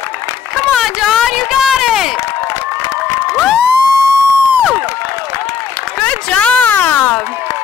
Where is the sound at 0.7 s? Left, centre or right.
Centre.